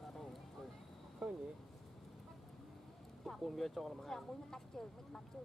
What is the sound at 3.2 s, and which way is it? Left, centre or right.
Speech, centre.